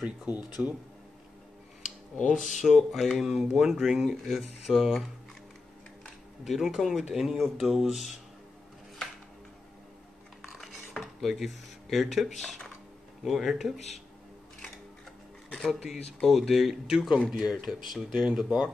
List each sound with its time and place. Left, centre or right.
0.0 s speech: centre
0.4 s speech: centre
2.2 s speech: centre
6.4 s speech: centre
10.5 s dishes: centre
13.2 s speech: centre
15.7 s speech: centre